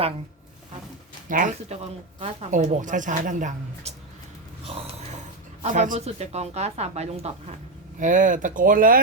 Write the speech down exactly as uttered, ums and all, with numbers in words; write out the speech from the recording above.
ง ครับ นะ เอาสุดจากกองการ์ดสามใบ โอ้บอกช้าๆดัง เอาใบบนสุดจากกองการ์ดสามใบลง drop ฮะ ๆ เออ ตะโกนเลย